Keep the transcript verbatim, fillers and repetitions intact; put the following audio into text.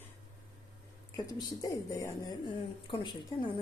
Kötü bir şey değil de yani konuşurken hani.